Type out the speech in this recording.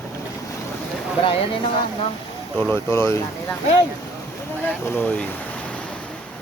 Brian, yun nga, no? Tuloy, tuloy. Hey! Tuloy.